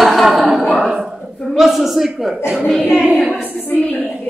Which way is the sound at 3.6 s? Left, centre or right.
Left.